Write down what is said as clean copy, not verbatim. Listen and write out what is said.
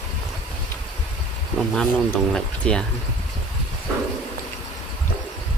Nó mám luôn tổng lại chia.